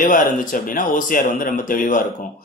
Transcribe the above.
தெளிவாக இருந்துச்சு அப்படின்னா ஓசிஆர் வந்து ரொம்ப தெளிவாக இருக்கும்.